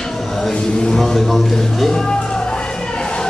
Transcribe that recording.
Avec des monuments de grande qualité.